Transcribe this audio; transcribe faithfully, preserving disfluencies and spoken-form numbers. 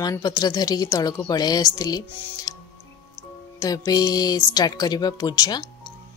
ସାମାନ ପତ୍ର ଧରିକି ତଳକୁ ପଳାଇ ଆସିଥିଲି। ତ ଏବେ ଷ୍ଟାର୍ଟ କରିବା ପୂଜା।